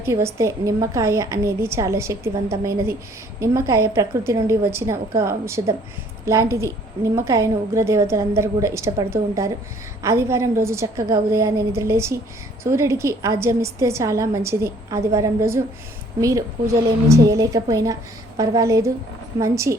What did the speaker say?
వస్తే నిమ్మకాయ అనేది చాలా శక్తివంతమైనది. నిమ్మకాయ ప్రకృతి నుండి వచ్చిన ఒక ఔషధం లాంటిది. నిమ్మకాయను ఉగ్రదేవతలందరూ కూడా ఇష్టపడుతూ ఉంటారు. ఆదివారం రోజు చక్కగా ఉదయాన్నే నిద్రలేచి సూర్యుడికి ఆజ్యమిస్తే చాలా మంచిది. ఆదివారం రోజు మీరు పూజలేమీ చేయలేకపోయినా పర్వాలేదు, మంచి.